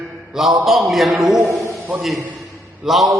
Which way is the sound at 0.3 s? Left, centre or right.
Centre.